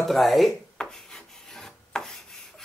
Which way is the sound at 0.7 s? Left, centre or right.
Centre.